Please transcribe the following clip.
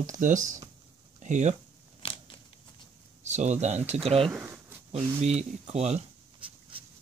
This here, so the integral will be equal.